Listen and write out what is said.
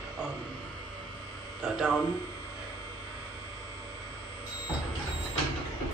Down.